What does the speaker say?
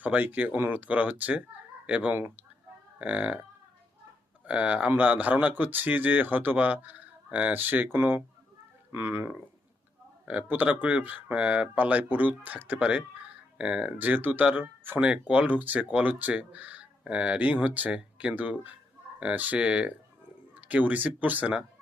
সবাইকে অনুরোধ করা হচ্ছে এবং আমরা ধারণা করছি যে হয়তোবা সে কোনো প্রতারকের পাল্লায় পড়েও থাকতে পারে, যেহেতু তার ফোনে কল ঢুকছে, কল হচ্ছে, রিং হচ্ছে, কিন্তু সে কেউ রিসিভ করছে না।